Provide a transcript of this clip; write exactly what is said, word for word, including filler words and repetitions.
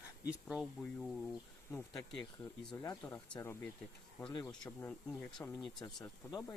І спробую, ну, в таких ізоляторах це робити. Можливо, щоб, ну, якщо мені це все сподобається.